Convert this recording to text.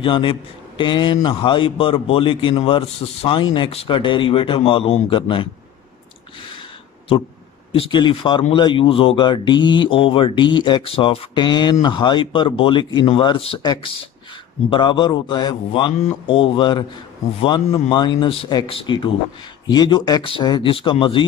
जानिब tan hyperbolic inverse sine x का derivative मालूम करना है, तो इसके लिए फार्मूला यूज होगा d over d x of tan hyperbolic inverse x बराबर होता है 1 over 1 minus x की 2। ये जो x है जिसका मजीद।